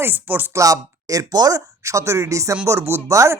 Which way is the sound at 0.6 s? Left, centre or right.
Right.